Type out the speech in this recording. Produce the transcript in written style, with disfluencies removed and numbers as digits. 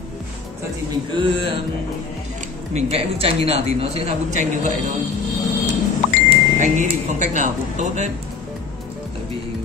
Thôi thì mình cứ mình vẽ bức tranh như nào thì nó sẽ ra bức tranh như vậy thôi. Anh nghĩ thì phong cách nào cũng tốt đấy. Tại vì.